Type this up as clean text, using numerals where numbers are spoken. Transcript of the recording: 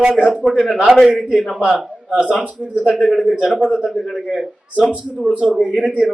10 ಕೋಟಿನ ನಾವೇ ಈ ರೀತಿ ನಮ್ಮ ಸಾಂಸ್ಕೃತಿಕ ತಂಡಗಳಿಗೆ, ಜನಪದ ತಂಡಗಳಿಗೆ, ಸಂಸ್ಕೃತಿ ಉಳಿಸೋರ್ಗೆ ಈ ರೀತಿ.